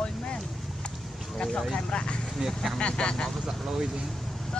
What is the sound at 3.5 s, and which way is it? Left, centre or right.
Speech, right.